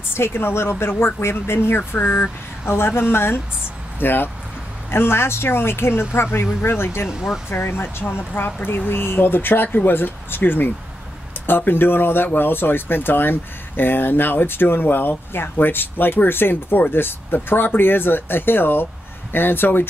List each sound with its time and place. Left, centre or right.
0.1 s speech: left
7.1 s speech: centre
7.4 s speech: left